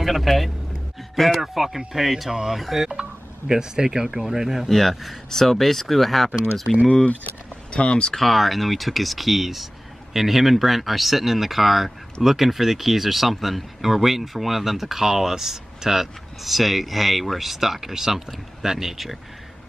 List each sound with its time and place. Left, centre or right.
0.0 s speech: centre
2.9 s speech: centre
4.6 s speech: centre
6.9 s speech: left
8.1 s speech: centre